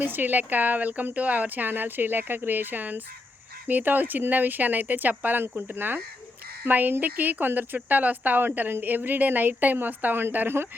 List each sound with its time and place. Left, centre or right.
0.0 s speech: right